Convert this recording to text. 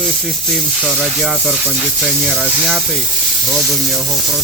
З тим, що радіатор кондиціонера знятий, робимо його.